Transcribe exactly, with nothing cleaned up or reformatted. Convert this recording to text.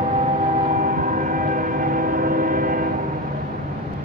(no speech)